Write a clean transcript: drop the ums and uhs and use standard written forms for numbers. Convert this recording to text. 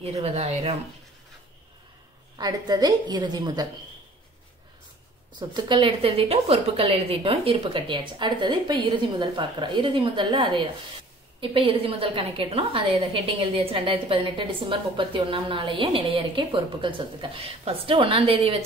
20,000. அடுத்தது இறுதி முதல். சொத்துக்கள் எடுத்து எழுதிட்டோம், பொறுப்புகள் எழுதிட்டோம், இருப்பு கட்டியாச்சு. அடுத்தது இப்போ இறுதி முதல் பார்க்குறோம். இறுதி முதல்ல அதே இப்போ இறுதி முதல் கணக்கிடணும். அதே ஹெட்டிங் எழுதியாச்சு. 2018 டிசம்பர் 31ஆம் நாளைய நிலையறிக்கை, பொறுப்புகள், சொத்துக்கள். ஃபர்ஸ்ட் 1ஆம் தேதி.